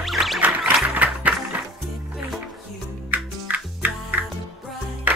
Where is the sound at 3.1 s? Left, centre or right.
Right.